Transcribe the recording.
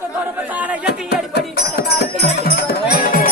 எட்டி அடிப்படி.